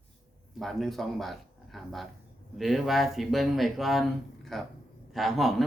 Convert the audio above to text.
บาทหนึ่ง 2 บาท 5 บาท หรือว่าสิเบิ่งไว้ก่อน ครับ ถ้าฮ้องน